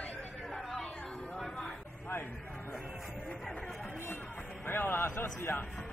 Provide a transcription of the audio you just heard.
哎，没有啦，休息啊。